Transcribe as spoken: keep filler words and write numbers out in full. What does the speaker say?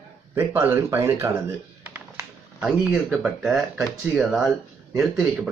வேட்பாளரின் பயனுக்கானது. அங்கீகரிக்கப்பட்ட கட்சிகளால் நிறுத்தி வைக்கப்பட்ட.